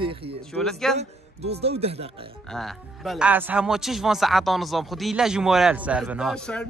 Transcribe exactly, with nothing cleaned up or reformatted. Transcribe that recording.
شو لت كان؟ دوزده و ده دقیقه. آه. از همه چش وان ساعت نظام خودی لا جماره سر بن.